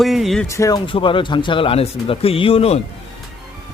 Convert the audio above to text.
일체형 쇼바를 장착을 안 했습니다. 그 이유는